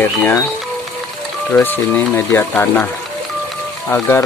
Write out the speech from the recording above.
Airnya. Terus ini media tanah agar